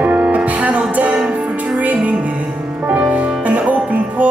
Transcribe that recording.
A panel den for dreaming in, an open